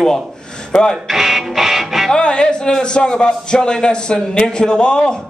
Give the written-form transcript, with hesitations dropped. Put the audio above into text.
One. Right. Alright, here's another song about jolliness and nuclear war.